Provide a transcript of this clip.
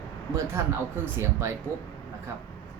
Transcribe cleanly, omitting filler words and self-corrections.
เมื่อท่านเอาเครื่องเสียงไปปุ๊บนะครับ